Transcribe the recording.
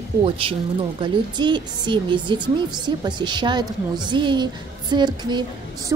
Очень много людей, семьи с детьми, все посещают музеи, церкви, все.